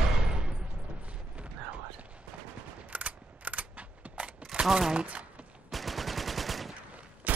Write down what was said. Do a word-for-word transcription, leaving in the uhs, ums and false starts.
Now what? All right.